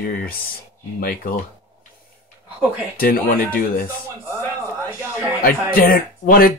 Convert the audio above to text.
Years, Michael. Okay. Didn't want to do this. I didn't want to